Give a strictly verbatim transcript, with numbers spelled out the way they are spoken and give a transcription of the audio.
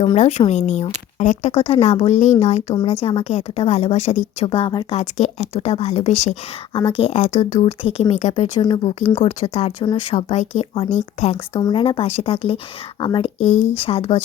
তোমরাও শুনে নিও। আর একটা কথা না বললেই নয়, তোমরা যে আমাকে এতটা ভালোবাসা দিচ্ছ বা আমার কাজকে এতটা ভালোবেসে আমাকে এত দূর থেকে মেকআপের জন্য বুকিং করছো, তার জন্য সবাইকে অনেক thanks. তোমরা না পাশে থাকলে আমার এই সাত বছর।